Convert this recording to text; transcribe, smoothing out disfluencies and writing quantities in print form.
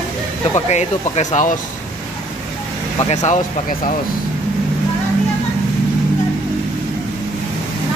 Itu pakai saus. Pakai saus, pakai saus.